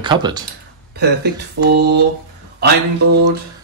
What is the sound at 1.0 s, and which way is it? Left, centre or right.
Speech, right.